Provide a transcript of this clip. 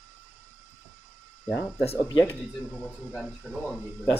Ja, das Objekt. Diese Information gar nicht verloren gehen.